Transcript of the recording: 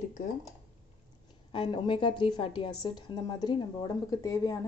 இருக்குது and omega 3 fatty acid, அந்த மாதிரி நம்ம உடம்புக்கு தேவையான.